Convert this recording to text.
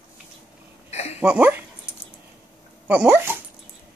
Want more? Want more?